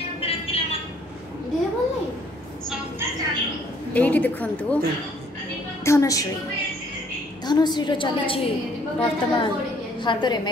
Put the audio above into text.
ଏଇଠି ଦେଖନ୍ତୁ ଧନଶ୍ରୀ, ଧନଶ୍ରୀର ଚାଲିଛି ବର୍ତ୍ତମାନ ହାତରେ।